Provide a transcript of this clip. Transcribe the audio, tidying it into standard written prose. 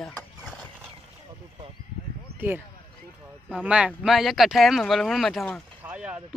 کیر؟ میں یکا ٹھایا، میں ولا ہݨ میں ٹھاواں۔